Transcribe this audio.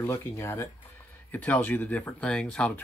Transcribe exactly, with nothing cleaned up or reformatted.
Looking at it, it tells you the different things, how to